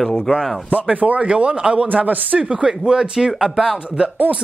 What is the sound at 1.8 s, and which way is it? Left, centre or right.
Speech, right.